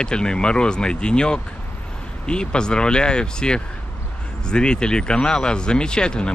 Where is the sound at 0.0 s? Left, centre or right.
Centre.